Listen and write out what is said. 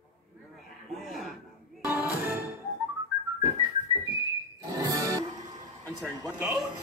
I'm sorry, what? Go?